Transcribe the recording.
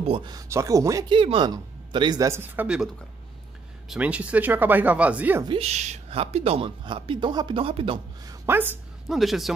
Boa. Só que o ruim é que, mano, três dessas você fica bêbado, cara. Principalmente se você tiver com a barriga vazia, vixe, rapidão, mano. Rapidão, rapidão, rapidão. Mas não deixa de ser.